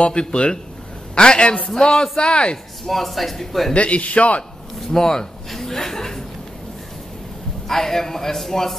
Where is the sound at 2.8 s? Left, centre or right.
Centre.